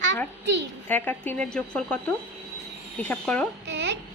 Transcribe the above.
আর 3। 1 আর 3-এর যোগফল কত হিসাব করো। 1।